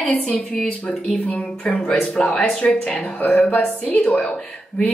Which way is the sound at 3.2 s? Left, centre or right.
Left.